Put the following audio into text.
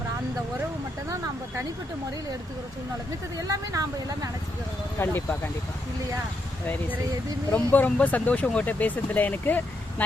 அந்த உறவு மட்டும்தான் நம்ம தனிப்பட்ட முறையில் எடுத்துக்கிற சூழ்நிலை. மித்தது எல்லாமே நாம எல்லாமே அணைச்சிக்கிற உறவு. கண்டிப்பா கண்டிப்பா. இல்லையா? வெரி வேற எதுவுமே. ரொம்ப ரொம்ப சந்தோஷம் உங்கள்கிட்ட பேசுறதுல எனக்கு. நான்.